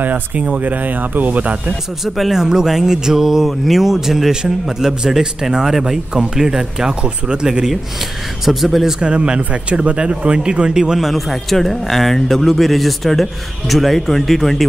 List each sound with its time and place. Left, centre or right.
0.0 s speech: right
2.0 s speech: centre
2.3 s a man's voice: centre
7.0 s speech: right
8.5 s speech: centre
9.0 s speech: right
10.8 s a man's voice: centre
11.1 s speech: centre